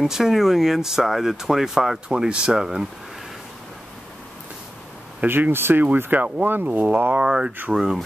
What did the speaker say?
Continuing inside the 2527, as you can see, we've got one large room.